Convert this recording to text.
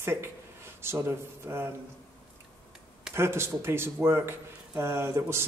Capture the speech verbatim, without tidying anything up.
Thick sort of um, purposeful piece of work uh, that will